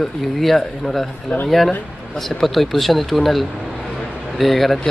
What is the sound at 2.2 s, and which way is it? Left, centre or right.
Speech, centre.